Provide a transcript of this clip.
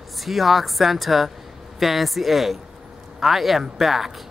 Seahawk Santa Fantasy A. I am back.